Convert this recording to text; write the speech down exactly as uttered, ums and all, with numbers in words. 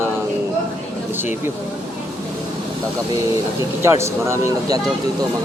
Ng munisipyo. At kami nakikicharge. Maraming nagcha-charge dito mga.